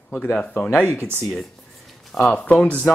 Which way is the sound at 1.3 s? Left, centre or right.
Centre.